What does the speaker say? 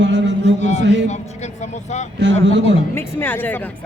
बाळा नांदगावकर साहेब, chicken samosa. त्याचबरोबर mix में आ जाएगा.